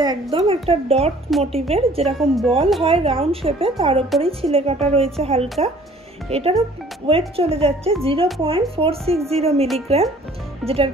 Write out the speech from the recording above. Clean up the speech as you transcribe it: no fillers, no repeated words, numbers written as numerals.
একদম একটা ডট মোটিভের, যেরকম বল হয় রাউন্ড শেপে, তার উপরেই ছিলে কাটা রয়েছে হালকা। এটারও ওয়েট চলে যাচ্ছে 0.460 মিলিগ্রাম, যেটার